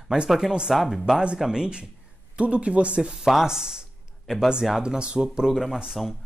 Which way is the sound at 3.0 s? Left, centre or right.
Centre.